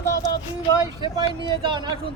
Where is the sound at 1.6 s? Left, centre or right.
Centre.